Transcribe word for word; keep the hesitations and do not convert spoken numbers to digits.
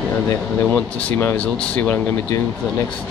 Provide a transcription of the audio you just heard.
You know, they, they want to see my results, see what I'm gonna be doing for the next.